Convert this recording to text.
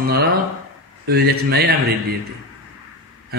İnsanlara öyrətməyi əmr eləyirdi.